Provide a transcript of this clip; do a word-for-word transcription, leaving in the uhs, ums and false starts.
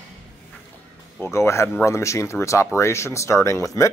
We'll go ahead and run the machine through its operation, starting with mix.